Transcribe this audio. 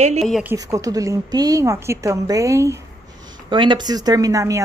E aqui ficou tudo limpinho, aqui também. Eu ainda preciso terminar minha